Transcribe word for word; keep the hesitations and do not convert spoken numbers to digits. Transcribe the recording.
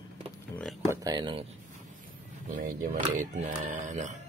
Kuha tayo ng medyo maliit na ano.